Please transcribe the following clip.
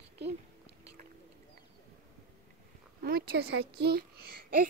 Muchos aquí. Es.